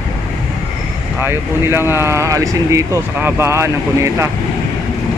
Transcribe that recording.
Ayaw po nilang alisin dito sa kahabaan ng Cuneta.